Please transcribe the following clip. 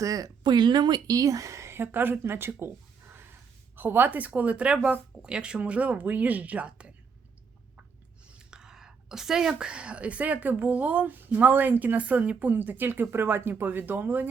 Пильними і, як кажуть, на чеку. Ховатись, коли треба, якщо можливо, виїжджати. Все як і було, маленькі населені пункти, тільки приватні повідомлення.